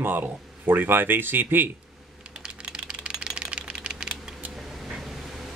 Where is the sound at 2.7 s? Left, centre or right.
Centre.